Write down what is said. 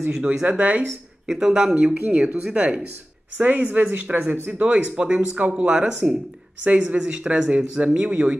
2 é 10, então dá 1.510. 6 vezes 302 podemos calcular assim. 6 vezes 300 é 1.800,